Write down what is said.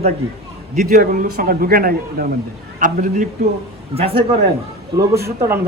থাকি, দ্বিতীয় কোনো লোক সংখ্যা ঢুকে নাই এটার মধ্যে। আপনি যদি একটু যাচাই করেন তাহলে অবশ্যই সত্যটা।